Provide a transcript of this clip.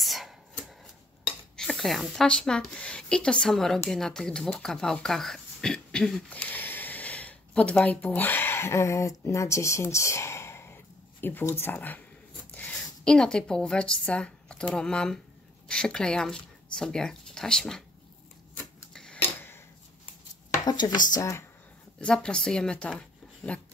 Przyklejam taśmę i to samo robię na tych dwóch kawałkach po 2,5 na 10,5 cala. I na tej połóweczce, którą mam, przyklejam sobie taśmę. Oczywiście zaprasujemy to.